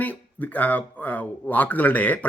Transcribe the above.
വാക്കുകളുടെ.